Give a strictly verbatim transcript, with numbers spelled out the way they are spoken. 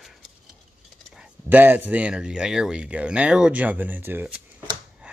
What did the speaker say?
That's the energy. Here we go. Now we're jumping into it.